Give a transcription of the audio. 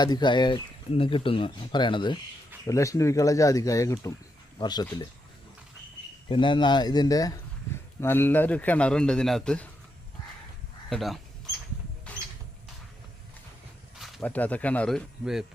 ജാതിക്കായ ഇന്ന് കിട്ടുന്നു പറയണത്. 1 ലക്ഷം രൂപയ്ക്കുള്ള ജാതിക്കായ കിട്ടും വർഷത്തിൽ. പിന്നെ ഇതിന്റെ നല്ലൊരു കിണറുണ്ട് ഇതിനകത്ത് കേട്ടോ. പറ്റാത്ത കിണർ, വേപ്പ്.